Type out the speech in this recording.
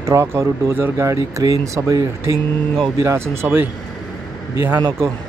ट्रकहरू, dozer गाडी, crane सबै ठिङ्ग उभिरहेछन् सबै बिहानको।